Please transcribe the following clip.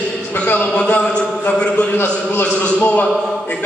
З Михайлом Богдановичем напередодні у нас відбулася розмова, яка